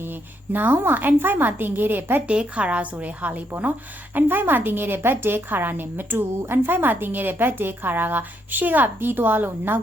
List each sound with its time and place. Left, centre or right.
0.5 s a woman's voice: right
2.2 s a woman's voice: centre